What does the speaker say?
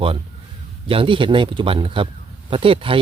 ร อย่างที่เห็นในปัจจุบันนะครับ ประเทศไทย